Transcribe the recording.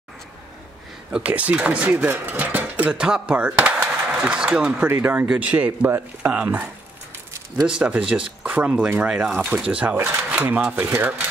Okay, so you can see that the top part is still in pretty darn good shape, but this stuff is just crumbling right off, which is how it came off of here.